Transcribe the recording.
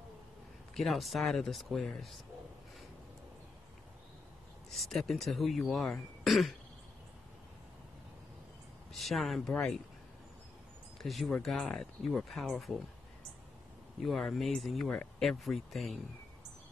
Get outside of the squares. Step into who you are. Shine bright. Because you are God. You are powerful. You are amazing. You are everything.